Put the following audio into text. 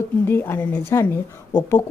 అనే నిజాన్ని.